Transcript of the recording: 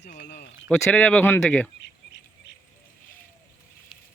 ও ছেড়ে যাবে ওখান থেকে।